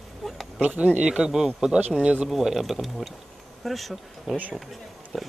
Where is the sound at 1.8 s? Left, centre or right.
Right.